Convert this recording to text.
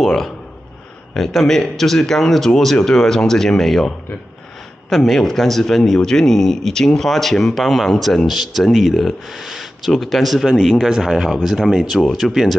了，哎，但没，就是刚刚那主卧室有对外窗，这间没有。对。但没有干湿分离，我觉得你已经花钱帮忙整理了，做个干湿分离应该是还好，可是他没做，就变成。